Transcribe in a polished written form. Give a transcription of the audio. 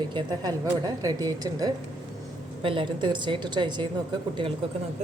ഉപയോഗിക്കാത്ത ഹൽവ ഇവിടെ റെഡി ആയിട്ടുണ്ട്. അപ്പോൾ എല്ലാവരും തീർച്ചയായിട്ടും ട്രൈ ചെയ്ത് നോക്കുക. കുട്ടികൾക്കൊക്കെ നമുക്ക്.